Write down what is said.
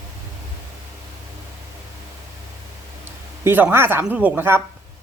ปี 2536 นะครับ